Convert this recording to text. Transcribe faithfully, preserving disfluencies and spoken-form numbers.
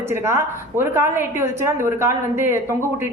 உதச்சிருக்கான். ஒரு காலில் எட்டி உதச்சுன்னா அந்த ஒரு கால் வந்து தொங்க விட்டுட்டு.